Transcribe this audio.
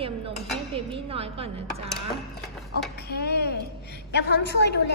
รียมนมให้เบบี้น้อยก่อนนะจ๊ะ โอเค เดี๋ยวผมช่วยดูแล